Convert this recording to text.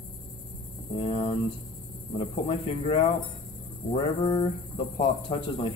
And I'm going to put my finger out. Wherever the pot touches my